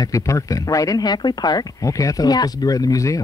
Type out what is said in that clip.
Hackley Park then? Right in Hackley Park. Okay, I thought it was supposed to be right in the museum.